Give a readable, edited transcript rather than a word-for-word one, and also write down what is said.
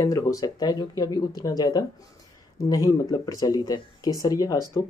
केंद्र हो सकता है, जो कि अभी उतना ज़्यादा नहीं मतलब प्रचलित है। केसरिया स्तूप।